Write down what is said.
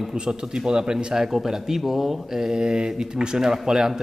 Incluso estos tipos de aprendizaje cooperativo, distribuciones a las cuales antes